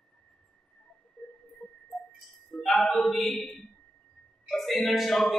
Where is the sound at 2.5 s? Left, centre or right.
Centre.